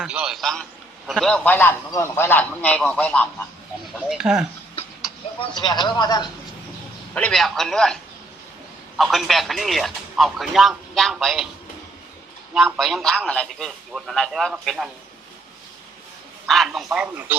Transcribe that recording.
ที่ว่าให้ฟัง ขึ้นเรื่องไฟล้าน มันเรื่องไฟล้าน มันไงบ่ไฟล้านนะ อันนี้ก็เลย ค่ะ เบิ่งสิแบกให้เบิ่งว่าซั่น ก็เลยแบกขึ้นเรือน เอาขึ้นแบกขึ้นนี่ เอาขึ้นย่าง ย่างไป ย่างไปยังทางนั่นแหละ ที่ไปจุดนั่นแหละ แต่ว่ามันเป็นอัน อ่านลงไปมันตู